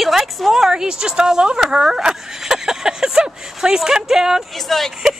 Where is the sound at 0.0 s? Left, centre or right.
Centre.